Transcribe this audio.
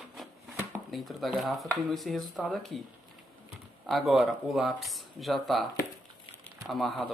Dentro da garrafa tendo esse resultado aqui. Agora o lápis já está amarrado.